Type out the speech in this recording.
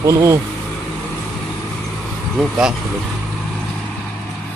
Pôr num carro também.